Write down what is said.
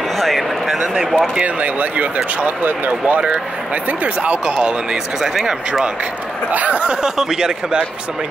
Line, and then they walk in and they let you have their chocolate and their water. And I think there's alcohol in these because I think I'm drunk. We got to come back for something.